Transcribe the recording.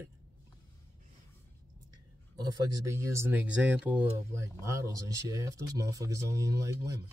Motherfuckers be using the example of like models and shit. Half those motherfuckers don't even like women.